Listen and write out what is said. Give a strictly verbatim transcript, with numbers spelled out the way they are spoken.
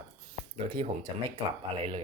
โดยที่ผมจะไม่กลับอะไรเลย